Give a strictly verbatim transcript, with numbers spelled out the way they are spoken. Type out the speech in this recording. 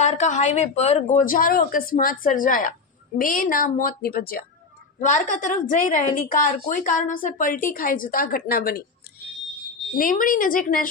Dwarka highway પર ગોઝારો અકસ્માત સર્જાયા, બે ના મોત નીપજ્યા. દ્વારકા તરફ જઈ રહેલી કાર કોઈ કારણોસર પલટી ખાઈ જતા ઘટના બની. લીંબડી નજીક.